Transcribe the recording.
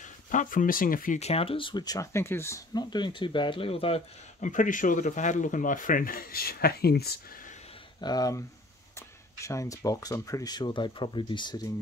Apart from missing a few counters, which I think is not doing too badly, although I'm pretty sure that if I had a look at my friend Shane's box, I'm pretty sure they'd probably be sitting